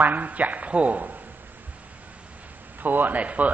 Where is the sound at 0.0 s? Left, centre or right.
Right.